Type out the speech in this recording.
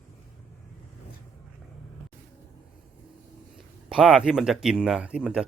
ผ้าที่มันจะกินนะที่มันจะ